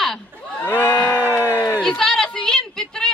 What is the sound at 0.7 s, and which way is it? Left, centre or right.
Crowd, left.